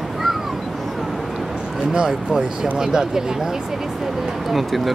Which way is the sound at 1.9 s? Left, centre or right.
Right.